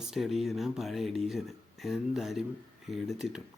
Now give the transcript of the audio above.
First എഡീഷനാണ്, പഴയ എഡീഷന്. എന്തായാലും എടുത്തിട്ടുണ്ട്.